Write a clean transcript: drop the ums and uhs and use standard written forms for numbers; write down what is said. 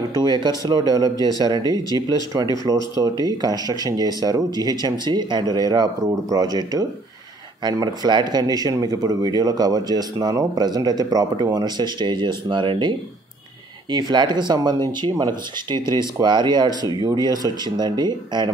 2 ఎకర్స్లో develop చేశారండి. G+20 floors తోటి construction చేశారు. GHMC and RERA approved project. And మనకు ఫ్లాట్ కండిషన్ మీకు ఇప్పుడు వీడియోలో కవర్ చేస్తున్నాను. ప్రజెంట్ అయితే ప్రాపర్టీ ఓనర్సే స్టే చేస్తున్నారండి. ఈ ఫ్లాట్కి సంబంధించి మనకు 63 square yards UDS వచ్చిందండి. అండ్